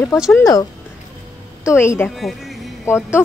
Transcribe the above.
পছন্দ। তো এই দেখো কত।